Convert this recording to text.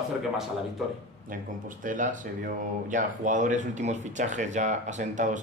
Acerque más a la victoria. En Compostela se vio ya jugadores, últimos fichajes ya asentados.